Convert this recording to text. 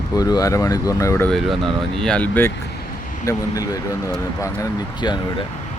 ഒരു അരമണിക്കൂറിന് ഇവിടെ വരുമെന്നാണ് പറഞ്ഞത്. ഈ അൽബേക്കിന്റെ മുന്നിൽ വരുമെന്ന് പറഞ്ഞു. അപ്പോൾ അങ്ങനെ നിൽക്കുകയാണ് ഇവിടെ.